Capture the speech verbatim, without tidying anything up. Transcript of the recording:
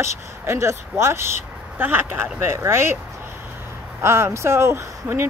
And just wash the heck out of it, right? Um, so when you're